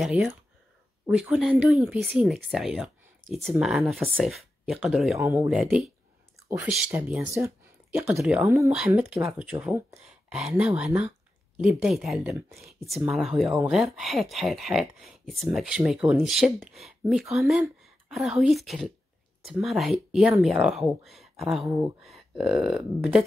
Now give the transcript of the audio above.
ويكون عنده une piscine extérieure. يتسمى أنا في الصيف يقدروا يعوموا ولادي، وفي الشتاء bien sûr يقدروا يعوموا. محمد كيما راكم تشوفوا هنا وهنا اللي بدا يتعلم، يتسمى راهو يعوم غير حيط حيط حيط، يتسمى كش ما يكون يشد، mais quand même راهو يتكل، تما راه يرمي روحو، راهو بدات.